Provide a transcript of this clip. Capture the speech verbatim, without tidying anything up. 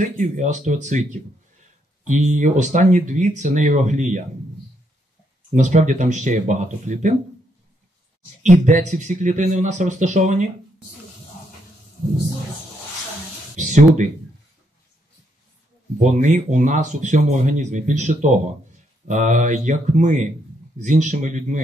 І астроцитів. І останні дві – це нейроглія. Насправді там ще є багато клітин. І де ці всі клітини у нас розташовані? Всюди. Вони у нас у всьому організмі. Більше того, як ми з іншими людьми